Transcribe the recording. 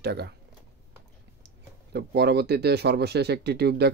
টাকা। তো পরবর্তীতে সর্বশেষ একটি টিউব।